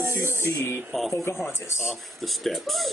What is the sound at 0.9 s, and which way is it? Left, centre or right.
Speech, centre.